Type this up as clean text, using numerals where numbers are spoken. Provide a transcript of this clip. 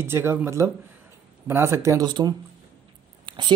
जगह मतलब बना सकते हैं दोस्तों।